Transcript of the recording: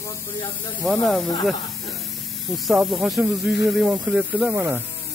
Mana bizni usta Abduhoshim bizni uyni remont qilyaptilar mana.